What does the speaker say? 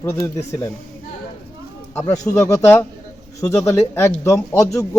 প্রতিনিধি ছিলেন। আপনার সুযোগতা সুজাত আলী একদম অযোগ্য।